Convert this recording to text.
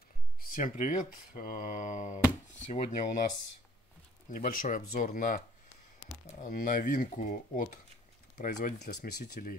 Всем привет! Сегодня у нас небольшой обзор на новинку от производителя смесителей.